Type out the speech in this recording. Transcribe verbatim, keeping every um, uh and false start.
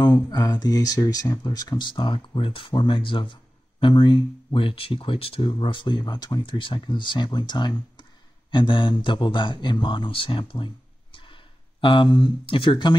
Uh, the A-series samplers come stock with four megs of memory, which equates to roughly about twenty-three seconds of sampling time, and then double that in mono sampling. Um, if you're coming